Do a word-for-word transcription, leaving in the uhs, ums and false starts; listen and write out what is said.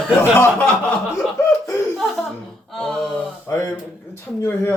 어, 아니 참여해야.